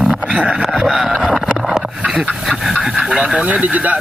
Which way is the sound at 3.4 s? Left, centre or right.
Right.